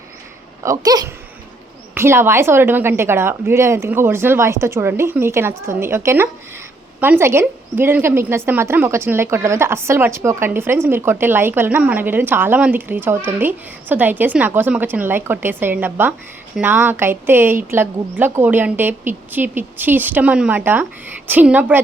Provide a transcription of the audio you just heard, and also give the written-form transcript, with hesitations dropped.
Okay, ఇలా voice over ఇవ్వడం కంటే కూడా వీడియో అయితే కనుక ఒరిజినల్ వాయిస్తో చూడండి, మీకే నచ్చుతుంది. ఓకేనా? Once again video కనుక మీకు నచ్చితే మాత్రం ఒక చిన్న లైక్ కొట్టడం అయితే అస్సలు మర్చిపోకండి ఫ్రెండ్స్. మీరు కొట్టే లైక్ వలన మన వీడియోని చాలా మందికి రీచ్ అవుతుంది. సో దయచేసి నా కోసం ఒక చిన్న లైక్ కొట్టేసేయండి అబ్బా. నాకైతే ఇట్లా గుడ్ల కోడి అంటే పిచ్చి పిచ్చి ఇష్టం అనమాట. చిన్నప్పుడు.